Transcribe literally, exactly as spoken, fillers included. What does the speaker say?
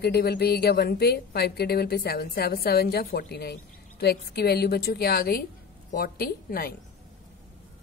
के टेबल पे ये गया वन पे, फाइव के टेबल पे seven, seven seven जा फोर्टी नाइन। तो एक्स की वैल्यू बच्चों क्या आ गई, फोर्टी नाइन।